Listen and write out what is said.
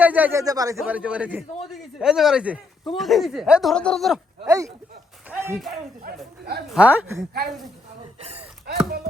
এই যে, এই যে, এই যে, বাড়াইছে বাড়াইছে বাড়াইছে, এই যে বাড়াইছে, এই ধরো ধরো ধরো, এই হ্যাঁ।